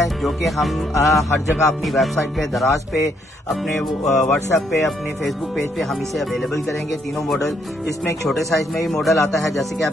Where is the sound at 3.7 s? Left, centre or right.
Centre.